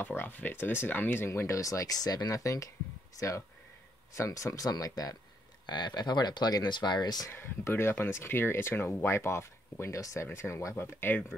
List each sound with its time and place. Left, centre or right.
0.0 s speech: left
5.7 s speech: left
7.2 s speech: left
10.2 s speech: left
10.8 s speech: left